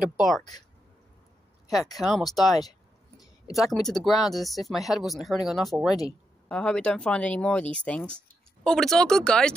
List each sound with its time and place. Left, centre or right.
0.0 s speech: centre
0.4 s speech: centre
2.0 s speech: centre